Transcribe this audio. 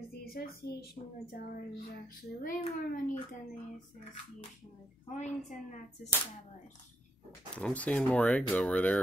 The association with dollars is actually way more money than the association with coins, and that's established. I'm seeing more eggs over there.